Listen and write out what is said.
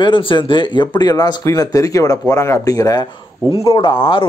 பேரும் சேர்ந்து எப்படியெல்லாம் ஸ்க்ரீனை தெறிக்க விட போகிறாங்க அப்படிங்கிற உங்களோட ஆர்வம்.